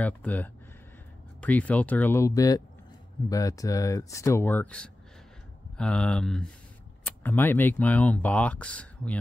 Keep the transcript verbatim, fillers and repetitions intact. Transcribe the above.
Up the pre-filter a little bit, but uh, it still works. Um, I might make my own box, you know.